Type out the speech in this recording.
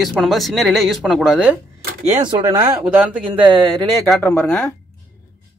Use பண்ணும்போது சின்ன relay use பண்ணக்கூடாது. ஏன் சொல்கிறேன்னா, உதாரணத்துக்கு இந்த ரிலேயை காட்டுறேன் பாருங்கள்.